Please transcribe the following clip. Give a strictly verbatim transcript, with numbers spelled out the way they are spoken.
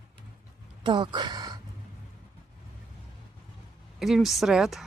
Так. Вільмс Ред.